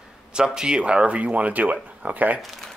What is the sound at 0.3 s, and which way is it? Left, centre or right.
Speech, centre.